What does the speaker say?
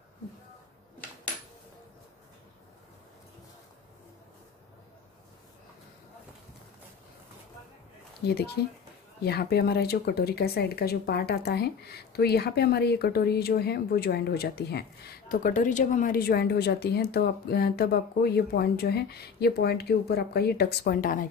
ये देखिए यहाँ पे हमारा जो कटोरी का साइड का जो पार्ट आता है, तो यहाँ पे हमारी ये कटोरी जो है वो ज्वाइंट हो जाती है। तो कटोरी जब हमारी ज्वाइंट हो जाती है तो तब आपको ये पॉइंट जो है, ये पॉइंट के ऊपर आपका ये टक्स पॉइंट आना।